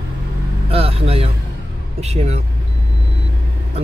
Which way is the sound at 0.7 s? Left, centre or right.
Right.